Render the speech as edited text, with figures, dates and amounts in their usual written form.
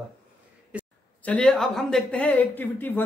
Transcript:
चलिए अब हम देखते हैं एक्टिविटी 1।